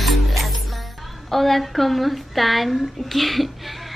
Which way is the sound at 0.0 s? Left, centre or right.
Centre.